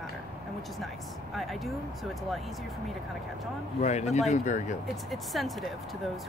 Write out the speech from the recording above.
Matter, and which is nice. I do, so it's a lot easier for me to kind of catch on. Right, and you're doing very good. It's sensitive to those.